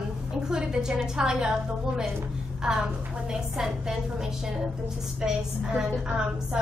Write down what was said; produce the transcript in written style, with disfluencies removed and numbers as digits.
Included the genitalia of the woman when they sent the information up into space, and so.